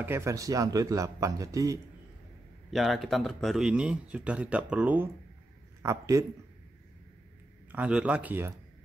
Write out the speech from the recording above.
Pakai versi Android 8. Jadi yang rakitan terbaru ini sudah tidak perlu update Android lagi ya.